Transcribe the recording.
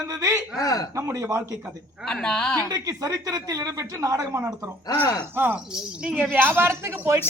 இருந்தது நம்முடைய வாழ்க்கை கதை. அண்ணா, இன்றைக்கு சரித்திரத்தில் இடம்பெற்று நாடகமா நடத்துறோம். நீங்க வியாபாரத்துக்கு போயிட்டு.